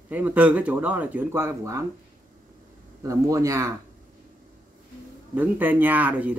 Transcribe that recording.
Thế mà từ cái chỗ đó là chuyển qua cái vụ án là mua nhà, đứng tên nhà rồi gì.